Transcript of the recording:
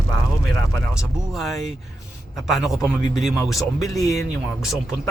Trabaho, mahirapan ako sa buhay, na paano ko pa mabibili yung mga gusto kong bilhin, yung mga gusto kong puntahan.